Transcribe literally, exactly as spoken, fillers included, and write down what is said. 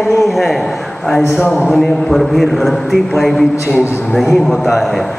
नहीं है। ऐसा होने पर भी रत्ती पाई भी चेंज नहीं होता है।